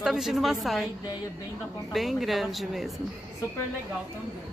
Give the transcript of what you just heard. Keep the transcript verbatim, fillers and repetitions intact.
Tá vestindo uma saia. Uma ideia bem da bem grande mesmo. Super legal também.